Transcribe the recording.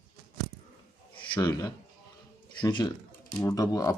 Şöyle. Çünkü burada bu.